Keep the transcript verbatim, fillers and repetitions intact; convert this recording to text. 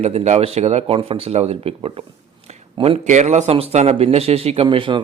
ആവശ്യകത കോൺഫറൻസിൽ അവതരിപ്പിക്കപ്പെട്ടു. മുൻ കേരള സംസ്ഥാന ഭിന്നശേഷി കമ്മീഷണർ.